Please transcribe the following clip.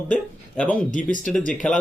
মধ্যে এবং ডিপ স্টেটের যে খেলা।